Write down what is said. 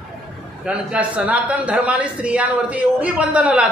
कारण का सनातन धर्माने स्त्रियांवरती एवढी बंधनं.